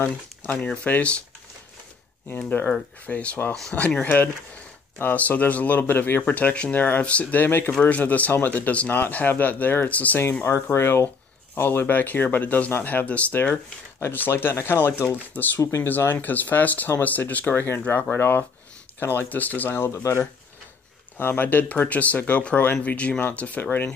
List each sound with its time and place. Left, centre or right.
0.8 s speech: left
2.2 s speech: left
3.1 s speech: left
10.5 s speech: left
14.3 s speech: left
19.7 s speech: left
21.2 s speech: left